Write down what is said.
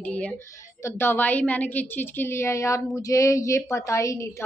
है। तो दवाई मैंने किस चीज़ की ली है यार, मुझे ये पता ही नहीं था।